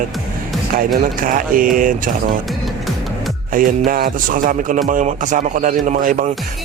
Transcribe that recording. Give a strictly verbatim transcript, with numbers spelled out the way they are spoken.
Kain na ng kain, charot. Ayan na. Tapos kasama ko na mga, kasama ko na rin ng mga ibang.